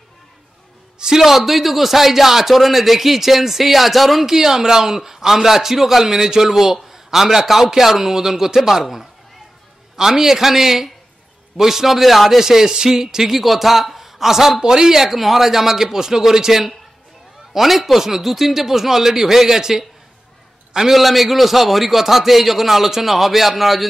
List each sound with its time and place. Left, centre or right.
0.9 s a man's voice: right
1.2 s a man's voice: centre
4.3 s a man's voice: centre
15.0 s a man's voice: centre
20.9 s a man's voice: centre